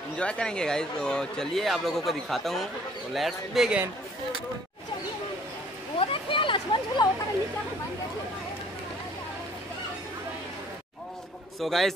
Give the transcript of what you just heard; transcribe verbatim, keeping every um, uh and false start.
Enjoy करेंगे guys. तो चलिए आप लोगों को दिखाता हूँ, तो let's begin. वो देखिए लक्ष्मण झूला होता है नीचे। So guys.